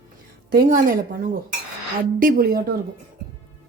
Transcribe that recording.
தேங்காய் எண்ணெயில் பண்ணுங்க, அடிப்பொலியாட்டம் இருக்கும்.